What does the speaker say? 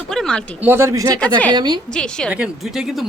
উপরে মাল্টি। মজার বিষয় একটা দেখাই আমি। জি, শিওর। দেখেন, দুইটাই কিন্তু।